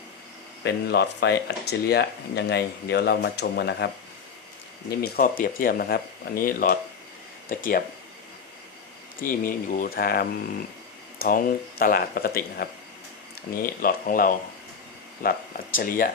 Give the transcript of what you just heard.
เป็นหลอดไฟอัจฉริยะยังไง เดี๋ยวเรามาชมกันนะครับ นี่มีข้อเปรียบเทียบนะครับ อันนี้หลอด ตะเกียบ ที่มีอยู่ตาม ท้องตลาดปกตินะครับ อันนี้หลอดของเรา หลอดอัจฉริยะ